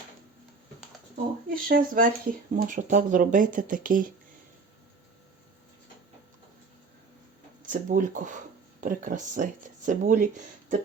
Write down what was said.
О, і ще зверху можу так зробити такий цибульку прикрасити. Цибулі.